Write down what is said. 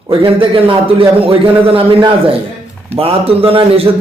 ওইখান থেকে না তুলি এবং ওইখানে যেন আমি না যাই, ভাড়া তুলতে না নিষেধ।